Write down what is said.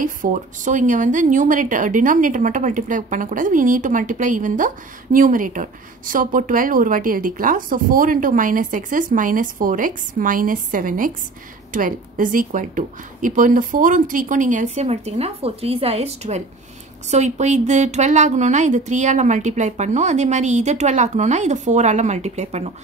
4. So இங்கே வந்து numerator denominator மட்டும் மல்டிப்ளை பண்ணக்கூடாது, we need to multiply even the numerator. So அப்போ 12 ஒரு வாட்டி எழுதிக்கலாம். So 4 into minus x is minus 4x minus 7x 12 is equal to, இப்போ இந்த 4 3க்கும் நீங்கள் எல்சிஎம் எடுத்தீங்கன்னா 4 3 is 12. So இப்போ இது 12 ஆகணும்னா இது 3ஆல் மல்டிப்ளை பண்ணும். அதே மாதிரி இதை 12 ஆகணும்னா இதை 4ஆல் மல்டிப்ளை பண்ணும்.